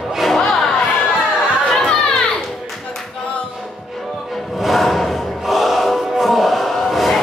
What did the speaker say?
Come on! Let's go. 4.